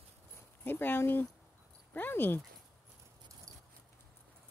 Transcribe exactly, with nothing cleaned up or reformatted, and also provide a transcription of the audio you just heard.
Hey, Brownie. Brownie.